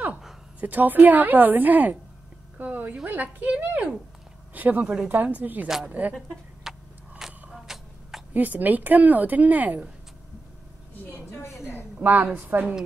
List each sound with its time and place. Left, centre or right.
0.6 s speech: right
2.5 s a sound: right
3.1 s speech: right
6.7 s vehicle: centre
7.2 s a sound: centre
8.3 s speech: right
12.0 s speech: right